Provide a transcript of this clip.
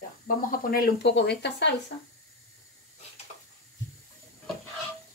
Vamos a ponerle un poco de esta salsa.